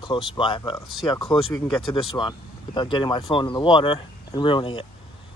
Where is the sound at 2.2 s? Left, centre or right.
Centre.